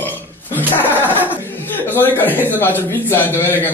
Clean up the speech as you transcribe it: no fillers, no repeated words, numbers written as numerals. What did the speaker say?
Ja Sonic on ensimmäisen vitsaa, että.